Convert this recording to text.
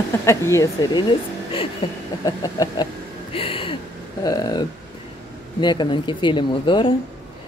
Yes, it is. Με έκαναν και φίλοι μου δώρα.